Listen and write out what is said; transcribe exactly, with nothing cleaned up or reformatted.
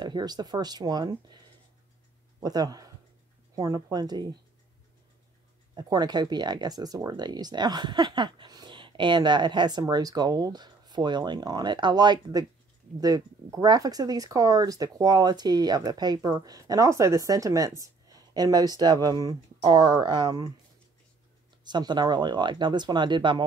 So here's the first one with a horn of plenty, a cornucopia, I guess is the word they use now. And uh, it has some rose gold foiling on it. I like the, the graphics of these cards, the quality of the paper, and also the sentiments in most of them are um, something I really like. Now this one I did buy my